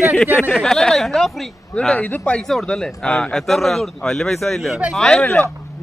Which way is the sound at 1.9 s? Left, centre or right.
Left.